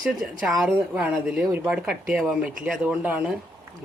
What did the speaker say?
ചാറ് വേണം അതിൽ, ഒരുപാട് കട്ടിയാവാൻ പറ്റില്ല. അതുകൊണ്ടാണ്.